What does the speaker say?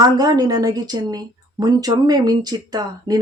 ಹಾಂಗ ನಿನ ನಗಿ ಚೆನ್ನಿ, ಮುಂಚೊಮ್ಮೆ ಮಿಂಚಿತ್ತ ನಿನ.